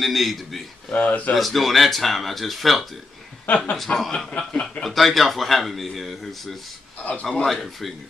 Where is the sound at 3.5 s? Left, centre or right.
Left.